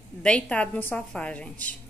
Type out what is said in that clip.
Deitado no sofá, gente.